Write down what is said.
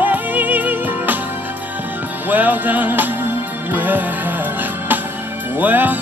Well done, well.